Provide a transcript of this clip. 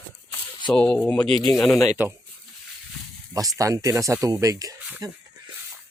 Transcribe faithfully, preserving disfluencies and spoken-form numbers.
So magiging ano na ito, bastante na sa tubig. Ayan.